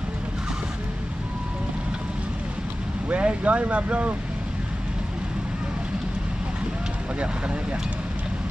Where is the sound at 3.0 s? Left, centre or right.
Right.